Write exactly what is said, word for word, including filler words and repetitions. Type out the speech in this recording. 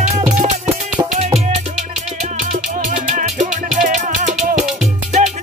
नी कोई ढूंढ दे आवो, ढूंढ दे आवो।